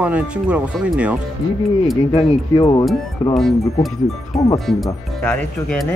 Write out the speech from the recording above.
하는 친구라고 써있네요. 입이 굉장히 귀여운 그런 물고기들 처음 봤습니다. 아래쪽에는.